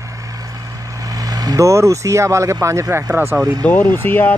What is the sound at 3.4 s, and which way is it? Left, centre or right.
Speech, right.